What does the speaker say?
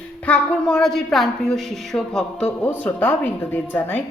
ঠাকুর মহারাজের প্রাণপ্রিয় শিষ্য, ভক্ত ও শ্রোতাবৃন্দদের জানাই।